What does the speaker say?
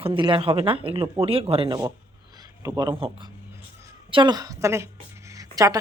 এখন দিলে আর হবে না, এগুলো পরিয়ে ঘরে নেব, একটু গরম হোক। চলো তাহলে চাটা।